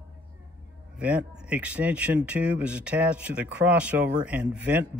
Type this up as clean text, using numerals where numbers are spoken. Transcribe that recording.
Vent extension tube is attached to the crossover and vent